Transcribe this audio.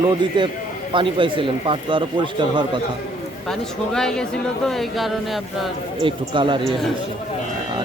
নদীতে পানি পাইছিলেন, পাট তো আরো পরিষ্কার হওয়ার কথা। পানি শুকায় গেছিল তো এই কারণে আপনার একটু কালার ইয়ে হয়েছে। আর।